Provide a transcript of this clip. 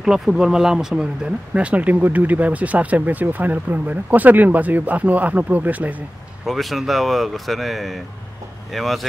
Club फुटबलमा लामो समय हुनुहुन्थ्यो होइन, नेसनल टिमको ड्युटी पाएपछि साफ च्याम्पियनसिपको फाइनल पुऱ्याउनु भएन, कसरी लिनु भएको छ यो आफ्नो आफ्नो प्रोग्रेसलाई चाहिँ? प्रोफेसनल त अब कस्तो भने यसमा चाहिँ।